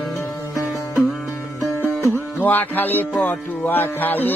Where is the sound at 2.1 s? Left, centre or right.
Left.